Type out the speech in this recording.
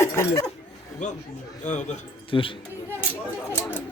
Bak. Ha, o da. Dur.